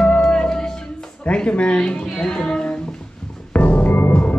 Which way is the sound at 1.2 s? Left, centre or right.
Left.